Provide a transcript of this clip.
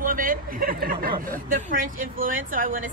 Woman, the French influence. So I want to